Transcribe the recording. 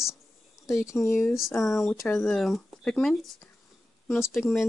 That you can use, which are the pigments. Unos pigments.